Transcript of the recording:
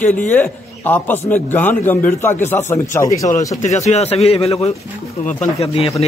के लिए आपस में गहन गंभीरता के साथ समीक्षा होती है। एक सवाल, तेजस्वी सभी एमएलए को बंद कर दिए अपने।